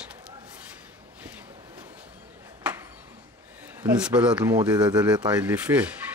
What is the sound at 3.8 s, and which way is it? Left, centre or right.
Speech, centre.